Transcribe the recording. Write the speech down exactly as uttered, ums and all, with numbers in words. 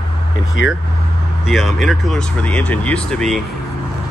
And here. The um, intercoolers for the engine used to be